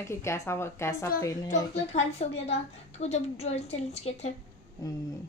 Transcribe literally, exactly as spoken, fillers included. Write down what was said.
कि कैसा कैसा पेन है। चॉकलेट खाने से हो गया था तो जब ड्राइंग चैलेंज किए थे। हम्म।